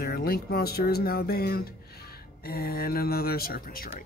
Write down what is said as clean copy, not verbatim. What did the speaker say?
Their Link monster is now banned, and another Serpent Strike.